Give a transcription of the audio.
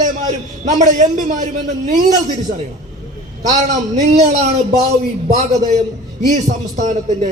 മാരും നമ്മുടെ MP മാരും എന്ന് നിങ്ങൾ തിരിച്ചറിയണം. കാരണം നിങ്ങളാണ് ഭാവി ഭാഗധേയം ഈ സംസ്ഥാനത്തിന്റെ.